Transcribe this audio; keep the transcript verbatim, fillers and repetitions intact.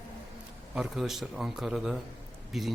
Arkadaşlar, Ankara'da birinci.